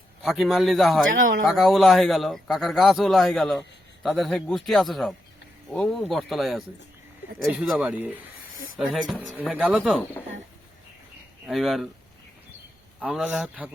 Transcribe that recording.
ফাঁকি মারলে যা হয়, কাকা ওলা হয়ে গেল, কাকার গাছ ওলা হয়ে গেল, তাদের সেই গোষ্ঠী আছে সব, ও বটতলায় আছে, এই সুজা বাড়ি। তা সে গেল তো। এইবার আমরা যা ঠাকুর।